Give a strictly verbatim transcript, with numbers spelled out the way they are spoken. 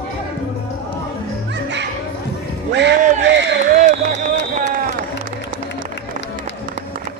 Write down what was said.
Bien, bien, bien, baja, baja.